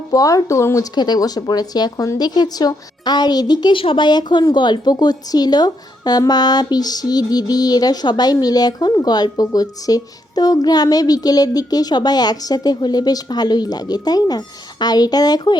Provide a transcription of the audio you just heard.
পর তরমুজ খেতে বসে পড়েছি এখন, দেখেছো। আর এদিকে সবাই এখন গল্প করছিল, মা, পিসি, দিদি এরা সবাই মিলে এখন গল্প করছে। তো গ্রামে বিকেলের দিকে সবাই একসাথে হলে বেশ ভালোই লাগে, তাই না? আর এটা দেখো।